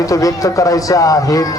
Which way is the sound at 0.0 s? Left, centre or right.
Left.